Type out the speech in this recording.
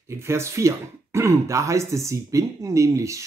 In Vers 4, da heißt es, sie binden nämlich